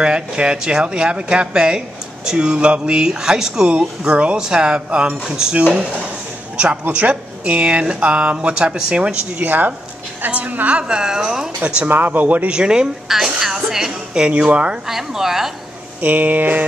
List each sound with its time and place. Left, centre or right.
0.0 s speech: centre
9.5 s a sound: right
10.2 s speech: right; by 11.5 s centre
11.9 s a sound: right
12.4 s a woman's voice: centre
13.4 s music: centre
14.3 s speech: right
14.9 s a woman's voice: centre
16.0 s a sound: right